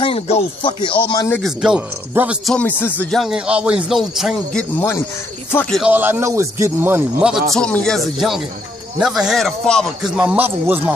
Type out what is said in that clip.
Train to go, fuck it, all my niggas go. Brothers taught me since a youngin', always know train get money. Fuck it, all I know is getting money. Mother taught me as a youngin'. Never had a father, cause my mother was my